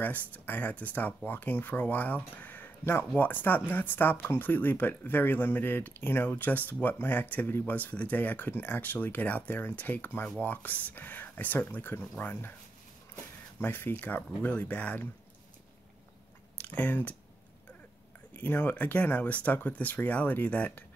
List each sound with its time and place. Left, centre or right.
0.0 s speech: left
16.5 s speech: centre
18.3 s speech: left